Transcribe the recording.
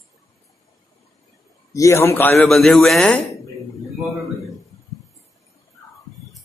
ये हम काय में बंधे हुए हैं?